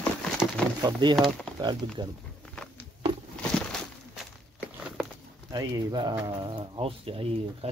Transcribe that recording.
وهنفضيها في قلب الجردل. اي بقى عصي، اي خشب.